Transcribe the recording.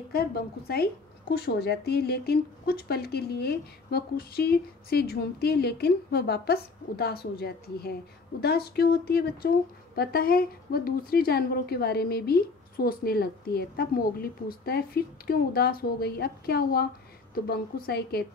देखकर बंकुसाई खुश हो जाती है, लेकिन कुछ पल के लिए वह खुशी से झूमती है, लेकिन वह वापस उदास हो जाती है। उदास क्यों होती है बच्चों? पता है, वह दूसरे जानवरों के बारे में भी सोचने लगती है। तब मोगली पूछता है, फिर क्यों उदास हो गई, अब क्या हुआ? तो बंकुसाई कहती